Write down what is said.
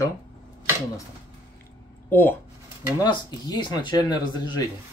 Что у нас там? О, у нас есть начальное разрежение.